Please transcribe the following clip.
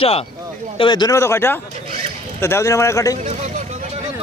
এবার ধন্যবাদ। কয়টা তো দাও দিন আমার এক কাটি।